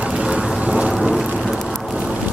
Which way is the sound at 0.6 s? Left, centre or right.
Right.